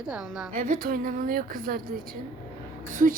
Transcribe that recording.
Da ondan. Evet, oynanılıyor kızardığı için. Su.